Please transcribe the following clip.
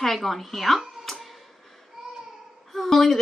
Tag on here. Calling it.